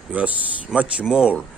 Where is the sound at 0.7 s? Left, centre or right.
Centre.